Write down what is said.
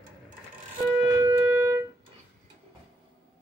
(no speech)